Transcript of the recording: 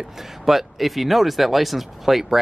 But if you notice, that license plate bracket